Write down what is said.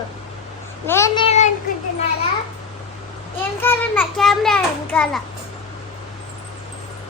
నేనేమనుకుంటున్నారా? వెనకాల నా కెమెరా వెనకాల.